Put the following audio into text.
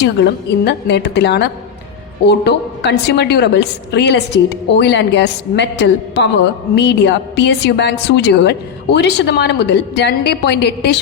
സൂചികകളും ഇന്ന് നേട്ടത്തിലാണ്. Auto, consumer durables, real estate, oil and gas, metal, power, media, PSU bank സൂചികകൾ 1% മുതൽ 2.8.